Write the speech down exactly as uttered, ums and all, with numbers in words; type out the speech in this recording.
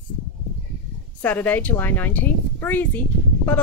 Saturday, July nineteenth, breezy, but